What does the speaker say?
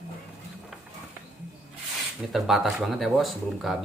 Ini terbatas banget ya bos, sebelum kehabisan.